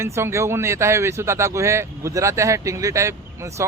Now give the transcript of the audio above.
Song घेऊन येत आहे वेसू दादा गुहे, गुजराती आहे, टिंगली टाईप सॉन्ग.